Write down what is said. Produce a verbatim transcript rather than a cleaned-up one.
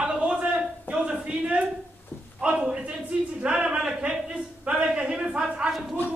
Rose, Josephine, Otto, es entzieht sich leider meiner Kenntnis, bei welcher Himmelfahrtsagentur du